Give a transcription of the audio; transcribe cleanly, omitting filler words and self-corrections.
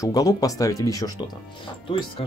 уголок поставить или еще что-то. То есть, скажем,